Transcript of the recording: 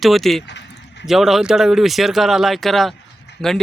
होते. जेवढा होईल तेवढा व्हिडिओ शेअर करा, लाईक करा. घंटी.